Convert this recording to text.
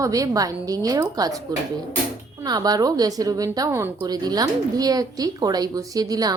হবে, বাইন্ডিংয়েরও কাজ করবে। আবারও গ্যাসের ওভেনটা অন করে দিলাম, দিয়ে একটি কড়াই বসিয়ে দিলাম।